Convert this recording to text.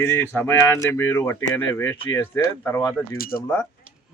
ఈ సమయాన్ని మీరు వట్టిగానే వేస్ట్ చేస్తే తర్వాత జీవితంలో.